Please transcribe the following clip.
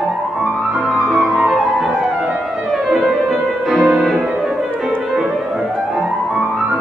(no speech)